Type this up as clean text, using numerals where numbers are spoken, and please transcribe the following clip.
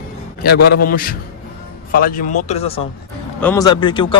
E agora vamos falar de motorização. Vamos abrir aqui o capô.